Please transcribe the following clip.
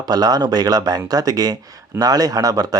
ಫಲಾನುಭವಿಗಳ ಬ್ಯಾಂಕ್ ಖಾತೆಗೆ ನಾಳೆ ಹಣ ಬರ್ತಾ.